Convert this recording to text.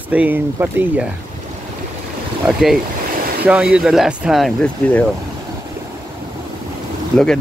Stay in Patilla. Okay, showing you the last time this video. Look at